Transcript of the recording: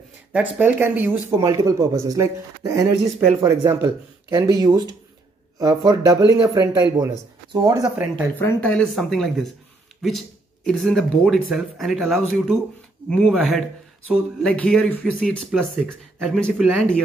That spell can be used for multiple purposes. Like the energy spell, for example, can be used for doubling a front tile bonus. So what is a front tile? Front tile is something like this, which it is in the board itself and it allows you to move ahead. So like here, if you see, it's +6. That means if you land here,